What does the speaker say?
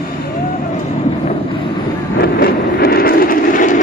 (no speech)